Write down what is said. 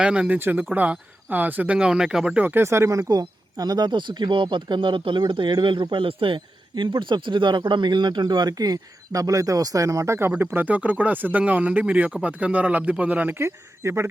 అందించేందుకు కూడా సిద్ధంగా ఉన్నాయి. కాబట్టి ఒకేసారి మనకు అన్నదాత సుఖీభవ పథకం ద్వారా తొలి విడత 7,000 రూపాయలు వస్తే ఇన్పుట్ సబ్సిడీ ద్వారా కూడా మిగిలినటువంటి వారికి డబ్బులు అయితే వస్తాయన్నమాట. కాబట్టి ప్రతి ఒక్కరు కూడా సిద్ధంగా ఉండండి మీరు ఈ యొక్క పథకం ద్వారా లబ్ధి పొందడానికి. ఇప్పటికే.